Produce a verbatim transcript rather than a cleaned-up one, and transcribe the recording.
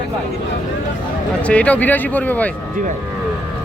আচ্ছা, এটাও বিরাশি পড়বে ভাই? জি ভাই।